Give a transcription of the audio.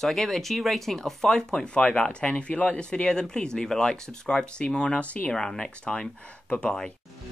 So I gave it a G rating of 5.5 out of 10. If you like this video, then please leave a like, subscribe to see more, and I'll see you around next time. Bye-bye.